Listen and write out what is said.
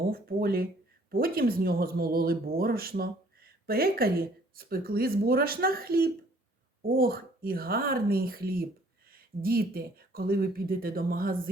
В полі, потім з нього змололи борошно. Пекарі спекли з борошна хліб. Ох, і гарний хліб! Діти, коли ви підете до магазину,